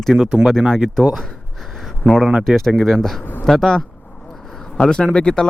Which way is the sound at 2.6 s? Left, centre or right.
Centre.